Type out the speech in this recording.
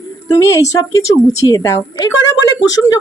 তুমি এই সব কিছু গুছিয়ে দাও। এই কথা বলে কুসুম।